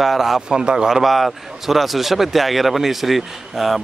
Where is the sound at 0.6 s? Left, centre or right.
Right.